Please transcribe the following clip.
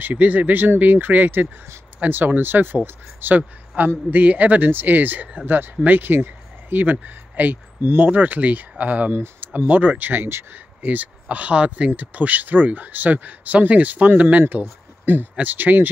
Vision being created, and so on and so forth. So the evidence is that making even a moderate change is a hard thing to push through. So something as fundamental as changing